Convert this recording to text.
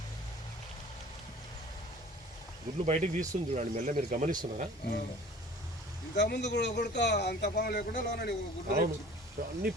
గుడ్లు బయటికి తీస్తుంది చూడండి, మెల్ల మీరు గమనిస్తున్నారా? ఇంతకుముందు కూడా అంత పాము లేకుండా లోన గుడ్లు. అవును, అన్ని.